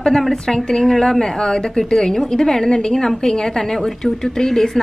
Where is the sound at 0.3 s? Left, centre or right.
Centre.